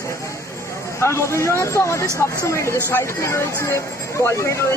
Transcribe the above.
কারণ রবীন্দ্রনাথ তো আমাদের সবসময় রয়েছে, সাহিত্যে রয়েছে, গল্পে রয়েছে।